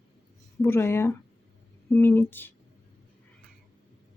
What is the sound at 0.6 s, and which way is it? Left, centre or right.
Speech, centre.